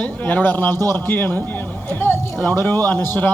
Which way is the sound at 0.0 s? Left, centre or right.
Left.